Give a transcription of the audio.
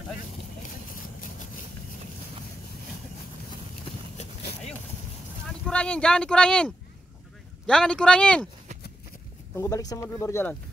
Jangan dikurangin, jangan dikurangin. Jangan dikurangin. Tunggu balik semua dulu baru jalan.